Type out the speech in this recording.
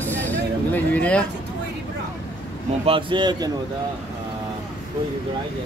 ꯂꯩꯕꯤꯔꯦ꯫ ꯃꯣꯝꯄꯥꯛꯁꯦ ꯀꯩꯅꯣꯗ, ꯊꯣꯏꯔꯤꯕ꯭ꯔꯥ ꯍꯥꯏꯁꯦ?